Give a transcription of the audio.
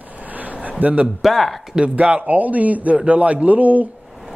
Then the back, they've got all the, they're like little